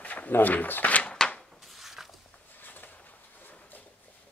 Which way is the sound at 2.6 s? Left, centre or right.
Left.